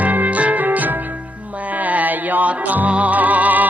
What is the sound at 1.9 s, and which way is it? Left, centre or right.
Music, right.